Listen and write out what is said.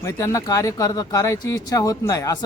म्हणजे त्यांना कार्य करायची इच्छा होत नाही असं.